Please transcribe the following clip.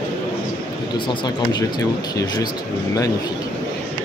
250 GTO qui est juste magnifique.